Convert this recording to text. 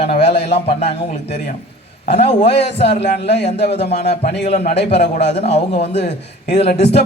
வேலையெல்லாம் பண்ணாங்க, உங்களுக்கு தெரியும். ஆனால் OSR லேண்டில் எந்த விதமான பணிகளும் நடைபெறக்கூடாதுன்னு அவங்க வந்து இதில் டிஸ்டர்ப்.